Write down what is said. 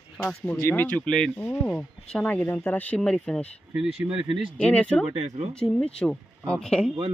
Fast moving. Jimmy Choo plain. ಓ, ಚೆನ್ನಾಗಿದೆ, ಒಂಥರ ಶಿಮ್ಮರಿ finish. Finish, shimmery finish. ಏನು ಹೆಸರು? ಬಟ್ಟೆ ಹೆಸರು. Jimmy ಚೂ, okay.